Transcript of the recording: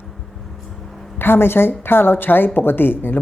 ถ้าไม่ใช้ถ้าเราใช้ปกติเนี่ย